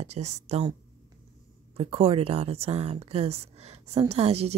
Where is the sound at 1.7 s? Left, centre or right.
Right.